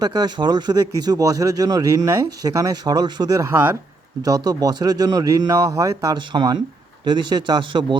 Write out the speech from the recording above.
টাকা সরল সুদে কিছু বছরের জন্য ঋণ নেয়, সেখানে সরল সুদের হার যত বছরের জন্য ঋণ নেওয়া হয় তার সমান। যদি সে 400।